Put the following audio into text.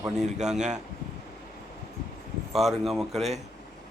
பண்ணியிருக்காங்க. பாருங்கள் மக்களே.